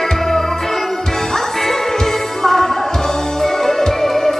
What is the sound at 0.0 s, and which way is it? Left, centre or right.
Music, centre.